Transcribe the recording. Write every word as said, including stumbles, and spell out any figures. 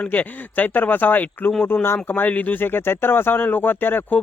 કે ચૈતર વસાવા એટલું મોટું નામ કમાઈ લીધું છે કે ચૈતર વસાવાને લોકો અત્યારે ખૂબ.